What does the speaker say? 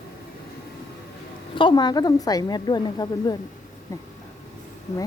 เข้ามาก็ต้องใส่แมสด้วยนะคะเพื่อนๆเนี่ย เห็นไหม